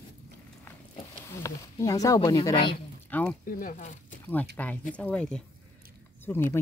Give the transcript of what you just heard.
นี่ยังเศร้าบ่นี่ก็ได้ เอา อิ่มแล้วค่ะ โอ้ย ตาย มันเศร้าไว้เถอะ ซุมนี้บ่